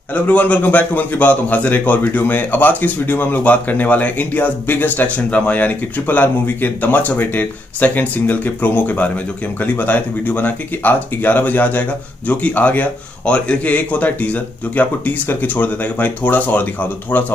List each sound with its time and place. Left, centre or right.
0.1 s a man's voice: left